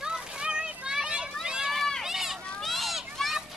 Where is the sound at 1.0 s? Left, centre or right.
Centre.